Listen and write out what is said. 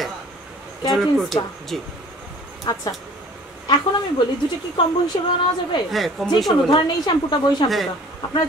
এটা হলো প্রোটিন। জি। আচ্ছা, এখন আমি বলি দুটো কি কম্বো হিসেবে নেওয়া যাবে? হ্যাঁ, কম্বো হিসেবে। যে কোনো ধরেন এই শ্যাম্পুটা বা ওই শ্যাম্পুটা আপনারা।